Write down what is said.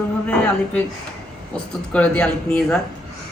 ভাবে আলিফে প্রস্তুত করে দিয়ে আলিফ নিয়ে যাক।